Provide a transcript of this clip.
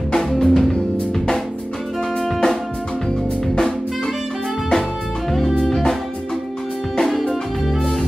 (no speech)